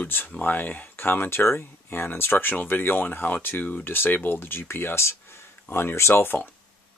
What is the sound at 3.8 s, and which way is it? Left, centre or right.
Speech, left.